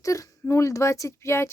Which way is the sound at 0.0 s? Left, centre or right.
Left.